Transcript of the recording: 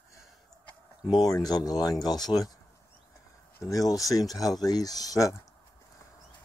Moorings on the Llangollen, and they all seem to have these.